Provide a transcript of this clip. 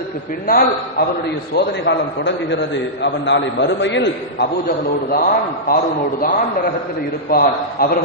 பின்னால் அவனுடைய சோதனை காலம் தொடங்குகிறது. அவன் நாளை மறுமையில் அபூஜஹலோடு தான், காரூனோடு தான் நரகத்தில் இருப்பான். அவர்கள்.